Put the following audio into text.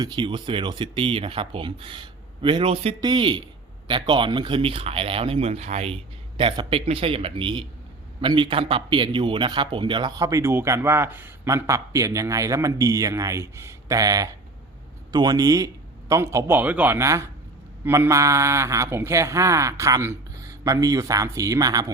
Kyuss Velocity นะครับผม Velocity แต่ก่อนมันเคยมีขายแล้วในเมืองไทย แต่สเปคไม่ใช่อย่างแบบนี้ มันมีการปรับเปลี่ยนอยู่นะครับผมเดี๋ยวเราเข้าไปดูกันว่ามันปรับเปลี่ยนยังไงและมันดียังไง แต่ ตัวนี้ต้องขอบอกไว้ก่อนนะ มันมาหาผมแค่5คัน มันมีอยู่3สีมาหาผม